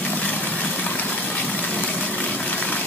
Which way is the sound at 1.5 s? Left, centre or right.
Left.